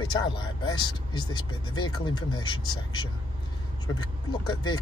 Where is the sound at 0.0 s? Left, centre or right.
Centre.